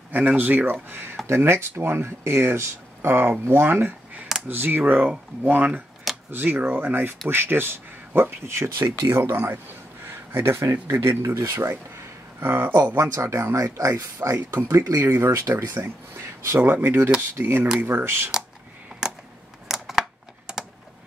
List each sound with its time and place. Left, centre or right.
0.4 s speech: right
0.8 s speech: right
12.4 s speech: right
12.9 s speech: right
13.7 s speech: right
14.8 s speech: right
16.8 s speech: right
19.0 s computer keyboard: centre
19.7 s typing: centre